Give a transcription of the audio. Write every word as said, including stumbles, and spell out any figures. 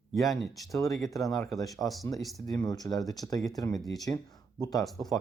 Yani çıtaları getiren arkadaş aslında istediğim ölçülerde çıta getirmediği için bu tarz ufak